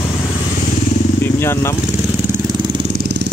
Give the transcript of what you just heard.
Timnya 6.